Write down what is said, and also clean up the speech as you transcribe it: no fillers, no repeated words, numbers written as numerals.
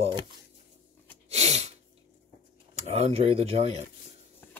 Andre the Giant.